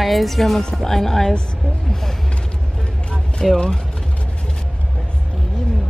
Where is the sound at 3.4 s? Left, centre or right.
Centre.